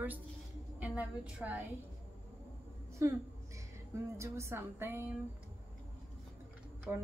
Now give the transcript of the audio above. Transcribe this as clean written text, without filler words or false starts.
And I will try do something for.